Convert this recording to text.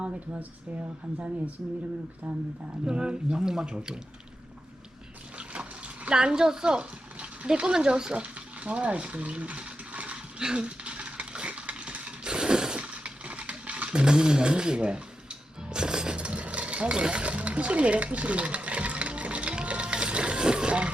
건강하게 도와주세요. 감사하며 예수님 이름으로 기도합니다. 아멘. 이거 한 번만 줘줘. 나 안 줬어. 내 거만 줬어. 먹어야지. 민준이 면이지 이거야. 잘 몰라. 푸실리래, 푸실리. 아.